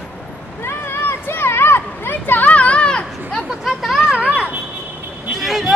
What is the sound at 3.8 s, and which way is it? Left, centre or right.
Children playing, centre.